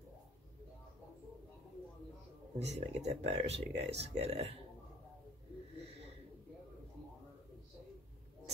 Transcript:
Let me see if I get that better so you guys get a.